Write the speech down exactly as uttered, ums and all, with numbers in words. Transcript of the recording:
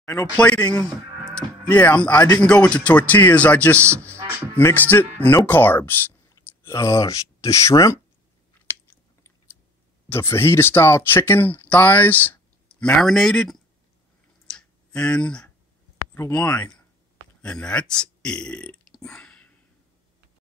Final plating. Yeah, I'm, I didn't go with the tortillas. I just mixed it. No carbs. Uh, the shrimp, the fajita style chicken thighs, marinated, and the wine. And that's it.